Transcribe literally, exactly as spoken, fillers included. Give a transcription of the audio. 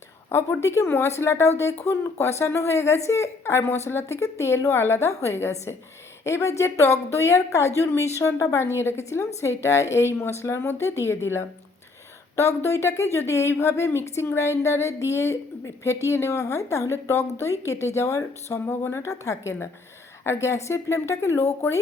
অপরদিকে মশলাটাও দেখুন কষানো হয়ে গেছে আর মশলা থেকে তেলও আলাদা হয়ে গেছে। এবার যে টক দই আর কাজুর মিশ্রণটা বানিয়ে রেখেছিলাম সেইটা এই মশলার মধ্যে দিয়ে দিলাম। টক দইটাকে যদি এইভাবে মিক্সিং গ্রাইন্ডারে দিয়ে ফেটিয়ে নেওয়া হয় তাহলে টক দই কেটে যাওয়ার সম্ভাবনাটা থাকে না। আর গ্যাসের ফ্লেমটাকে লো করেই।